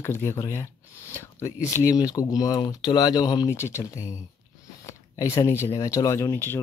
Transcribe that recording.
कर दिया करो यार, तो इसलिए मैं इसको घुमा रहा हूँ। चलो आ जाओ, हम नीचे चलते हैं, ऐसा नहीं चलेगा। चलो आ जाओ नीचे चलो।